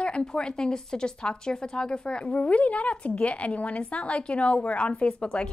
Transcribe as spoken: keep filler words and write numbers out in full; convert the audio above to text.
Another important thing is to just talk to your photographer. We're really not out to get anyone. It's not like, you know, we're on Facebook like,